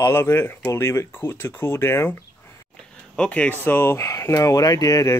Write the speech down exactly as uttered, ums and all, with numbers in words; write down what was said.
All of it. We'll leave it cool to cool down. Okay, so now what I did is